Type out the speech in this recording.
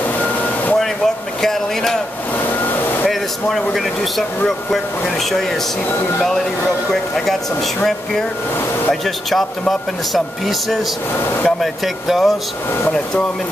Morning, welcome to Catalina. Hey, this morning we're going to do something real quick. We're going to show you a seafood melody real quick. I got some shrimp here. I just chopped them up into some pieces. I'm going to take those. I'm going to throw them in